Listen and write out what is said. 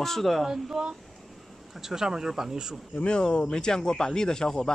是的。很多。看车上面就是板栗树，有没有没见过板栗的小伙伴？